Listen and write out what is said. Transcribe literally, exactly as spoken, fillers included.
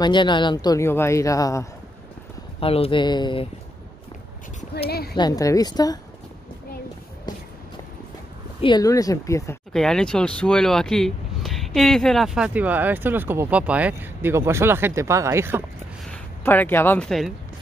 Mañana el Antonio va a ir a, a lo de la entrevista. Y el lunes empieza. Que ya han hecho el suelo aquí. Y dice la Fátima, esto no es como papa, ¿eh? Digo, pues eso la gente paga, hija, para que avancen.